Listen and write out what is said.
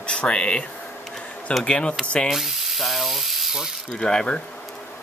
Tray. So again, with the same style Torx screwdriver.